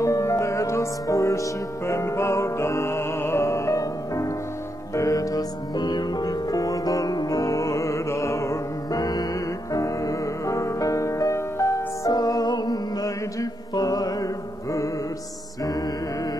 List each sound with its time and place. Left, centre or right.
0.0 s music: left
12.1 s music: left